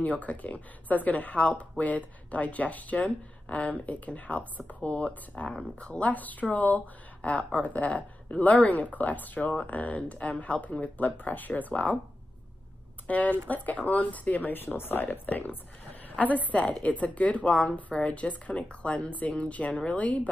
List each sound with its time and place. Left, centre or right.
0.0 s speech: left
13.0 s speech: left
14.5 s a woman's voice: left
19.7 s speech: centre